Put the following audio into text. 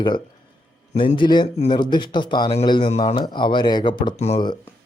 നെഞ്ചിലെ നിർദ്ദിഷ്ട സ്ഥാനങ്ങളിൽ നിന്നാണ് അവ രേഖപ്പെടുത്തുന്നത്.